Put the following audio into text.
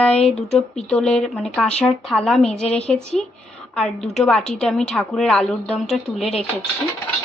দুটো পিতলের মানে কাঁসার থালা মেজে রেখেছি, আর দুটো বাটিতে আমি ঠাকুরের আলুর দমটা তুলে রেখেছি।